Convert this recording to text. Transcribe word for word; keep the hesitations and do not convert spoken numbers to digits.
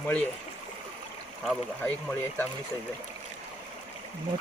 मळी आहे हा बघा, हा एक मळी आहे, चांगली साईज आहे.